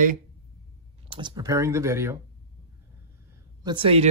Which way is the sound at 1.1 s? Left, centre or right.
Centre.